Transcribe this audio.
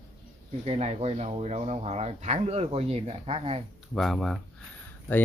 Nhưng cây này coi là hồi đâu nó khoảng là tháng nữa coi nhìn lại khác ngay. Vâng vâng. Đây.